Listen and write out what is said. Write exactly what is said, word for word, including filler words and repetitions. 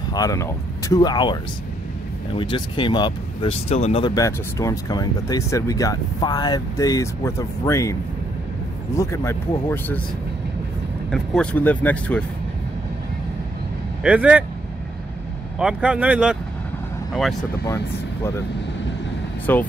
I don't know, two hours. And we just came up. There's still another batch of storms coming, but they said we got five days worth of rain. Look at my poor horses. And of course we live next to it. Is it? Oh, I'm coming. Let me look. My wife said the barn's flooded. So